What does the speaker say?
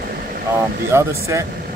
The other set.